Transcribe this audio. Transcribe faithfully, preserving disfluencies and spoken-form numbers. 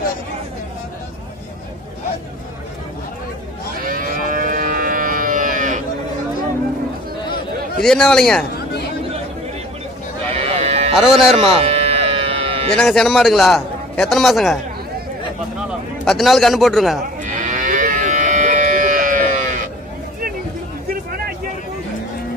இது என்ன விலைங்க? அறுபதாயிரமா? இது என்னங்க சென மாடுங்களா? எத்தனை மாதங்க? பத்து நாள் கன்று போட்டுருங்க.